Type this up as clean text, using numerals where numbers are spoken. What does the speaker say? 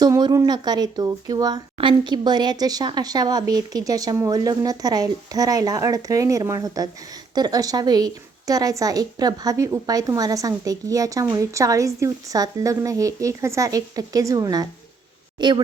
समोरून नकार येतो किंवा आणखी बऱ्याच अशा बाबी आहेत की ज्याच्यामुळं लग्न ठरायला अडथळे निर्माण होतात. तर अशा वेळी करायचा एक प्रभावी उपाय तुम्हाला सांगते की याच्यामुळे 40 दिवसात लग्न हे 1001% जुळणार. एवढं.